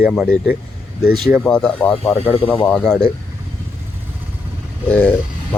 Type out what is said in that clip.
ചെയ്യാൻ വേണ്ടിയിട്ട് ദേശീയപാത വർക്കെടുക്കുന്ന വാഗഡ്.